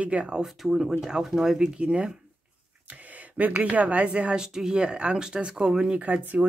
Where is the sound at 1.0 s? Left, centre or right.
Centre.